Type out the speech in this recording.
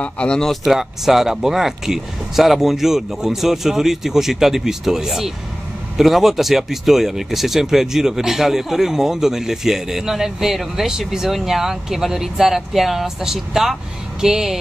Alla nostra Sara Bonacchi. Sara, buongiorno, Consorzio Turistico Città di Pistoia. Sì. Per una volta sei a Pistoia, perché sei sempre a giro per l'Italia e per il mondo nelle fiere. Non è vero, invece bisogna anche valorizzare appieno la nostra città, che